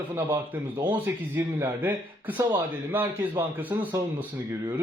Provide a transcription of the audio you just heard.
Tarafına baktığımızda 18.20'lerde kısa vadeli Merkez Bankası'nın savunmasını görüyoruz.